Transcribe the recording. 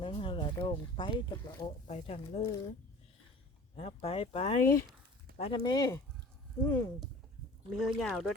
นึงละโด่งไปจักละโอะไปทางเลอ เอาไปไป ไปทำไม มีเหือยาวด้วย